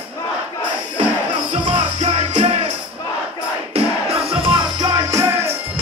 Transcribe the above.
Matka i chrzest! Nasza matka i chrzest! Matka i chrzest! Nasza matka i chrzest!